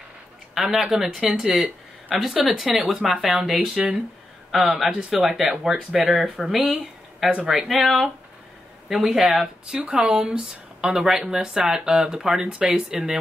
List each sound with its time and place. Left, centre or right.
0.6 s speech: centre
3.7 s speech: right
4.7 s speech: centre
6.6 s a sound: centre
7.4 s speech: centre
9.8 s speech: right